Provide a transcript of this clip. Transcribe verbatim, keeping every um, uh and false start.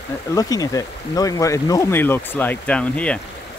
Looking at it, knowing what it normally looks like down here.